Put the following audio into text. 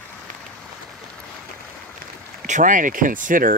Trying to consider